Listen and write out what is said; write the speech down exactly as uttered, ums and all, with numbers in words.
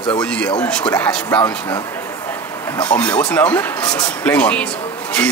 So what you get? Oh, she got the hash browns, you know, and the omelette. What's in the omelette? Plain one. Cheese. Cheese.